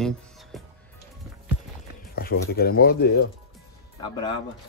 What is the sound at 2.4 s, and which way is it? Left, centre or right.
Speech, left.